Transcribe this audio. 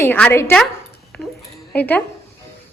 আর এইটা? এটা?